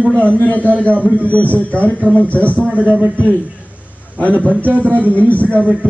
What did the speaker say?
కూడా అన్ని రకాలుగా అభివృద్ధి చేసే కార్యక్రమాలు చేస్తున్నాడు కాబట్టి, ఆయన పంచాయతీరాజ్ మినిస్టర్ కాబట్టి.